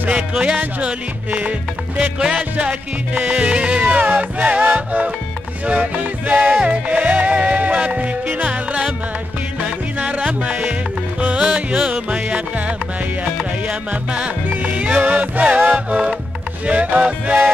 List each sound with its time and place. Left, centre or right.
0.1 s music: centre